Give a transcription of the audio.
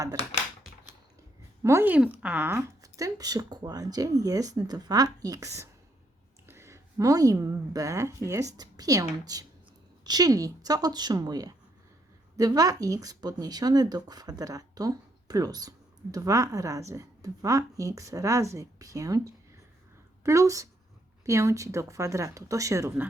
Moim a w tym przykładzie jest 2x. Moim b jest 5. Czyli co otrzymuję? 2x podniesione do kwadratu plus 2 razy 2x razy 5 plus 5 do kwadratu. To się równa.